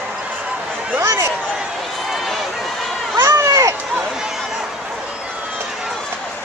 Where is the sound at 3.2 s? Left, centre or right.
Right.